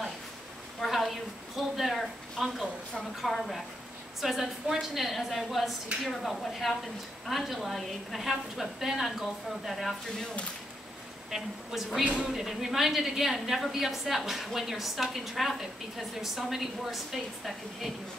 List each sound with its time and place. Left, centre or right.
0.7 s a sound: centre
4.2 s a woman's voice: centre
11.2 s a woman's voice: centre
12.0 s speech: right
12.3 s a woman's voice: centre